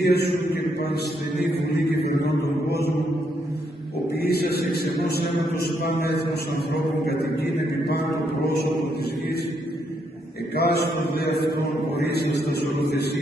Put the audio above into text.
Σου και πανσθενή βουλή κυβερνών τον κόσμο, ο ποιήσας εξ ενός αίματος παν έθνος ανθρώπων κατοικείν επί παν το πρόσωπο της γης, εκάστο δε αυτών ορίσας τας οροθεσίας.